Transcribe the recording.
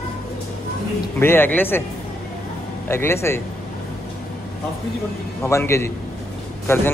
भैया एगलेस है, एगलेस है। Half KG 1 KG कर देना।